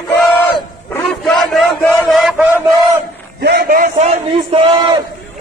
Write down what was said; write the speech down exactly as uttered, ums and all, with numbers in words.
Ρουφιάνων δολοφονών και βασανιστών.